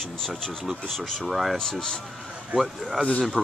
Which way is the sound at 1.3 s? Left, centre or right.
Centre.